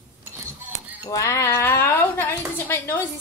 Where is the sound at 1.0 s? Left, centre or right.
Left.